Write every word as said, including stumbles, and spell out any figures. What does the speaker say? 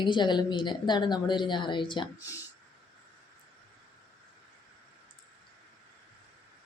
ശകലം മീൻ. ഇതാണ് നമ്മുടെ ഒരു ഞായറാഴ്ച.